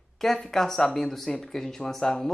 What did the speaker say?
Quer ficar sabendo sempre que a gente lançar um